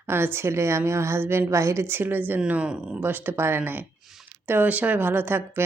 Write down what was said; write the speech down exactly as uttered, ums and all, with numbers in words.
ছেলে, আমি আমার হাজব্যান্ড বাহিরে ছিল, জন্য বসতে পারে নাই। তো সবাই ভালো থাকবে।